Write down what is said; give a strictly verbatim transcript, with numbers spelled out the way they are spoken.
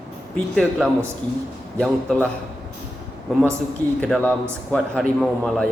Peter Cklamovski yang telah memasuki ke dalam skuad Harimau Malaya.